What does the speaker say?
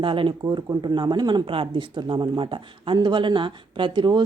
ఉండాలని కోరుకుంటున్నామని మనం ప్రార్థిస్తున్నాం అన్నమాట. అందువలన ప్రతిరోజు.